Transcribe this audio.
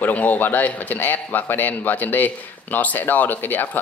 Của đồng hồ vào đây, vào chân S và quai đen vào chân D, nó sẽ đo được cái điện áp thuận.